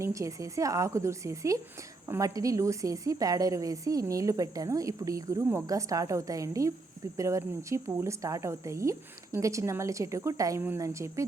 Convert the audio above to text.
చేసేసి ఆకు దురిసేసి మట్టిని లూజ్ చేసి పేడరు వేసి నీళ్లు పెట్టాను. ఇప్పుడు ఇగురు మొగ్గ స్టార్ట్ అవుతాయండి. ఫిబ్రవరి నుంచి పువ్వులు స్టార్ట్ అవుతాయి. ఇంకా చిన్న మల్లె చెట్టుకు టైం ఉందని చెప్పి.